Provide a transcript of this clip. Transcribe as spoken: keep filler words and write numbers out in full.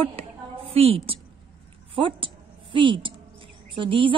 Feet, foot, feet. So these